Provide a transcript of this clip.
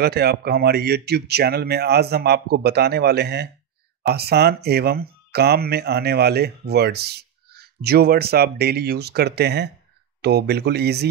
स्वागत है आपका हमारे YouTube channel में। आज हम आपको बताने वाले हैं आसान एवं काम में आने वाले वर्ड्स, जो वर्ड्स आप डेली यूज़ करते हैं तो बिल्कुल इजी।